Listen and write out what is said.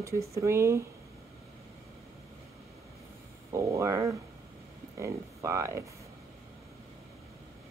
2, 3, 4, and 5.